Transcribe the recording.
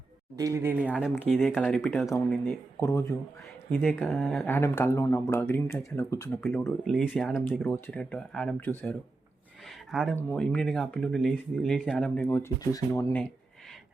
Daily daily యాడమ్కి ఇదే కల repeat అవుతూ ఉండింది. ఒకరోజు ఇదే యాడమ్ కల్లో ఉన్నప్పుడు ఆ గ్రీన్ కలర్ చైర్లో కూర్చున్న పిల్లోడు లేచి యాడమ్ దగ్గర వచ్చేటట్టు యాడమ్ చూశారు. యాడమ్ ఇమీడియట్గా ఆ పిల్లోడు లేచి యాడమ్ దగ్గర వచ్చి చూసిన వెంటనే.